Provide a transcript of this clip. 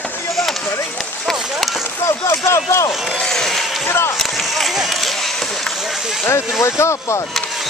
Get up, buddy. Go, go, go, go, go! Get up! Nathan, wake up, bud.